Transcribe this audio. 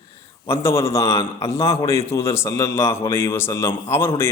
வந்தவர்தான் அல்லாஹுடைய தூதர் ஸல்லல்லாஹு அலைஹி வஸல்லம். அவருடைய.